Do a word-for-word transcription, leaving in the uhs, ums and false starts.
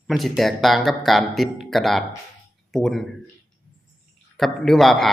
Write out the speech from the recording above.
มันสิแตกต่างกับการติดกระดาษปูน กับหรือว่าผ้า